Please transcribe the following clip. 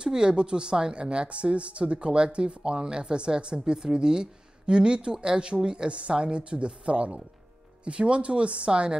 To be able to assign an axis to the collective on FSX and P3D, you need to actually assign it to the throttle. If you want to assign an